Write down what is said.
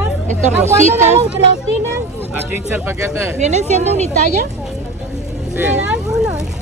Estas rositas. ¿A 15 el paquete? ¿Vienen siendo unitalla? Sí.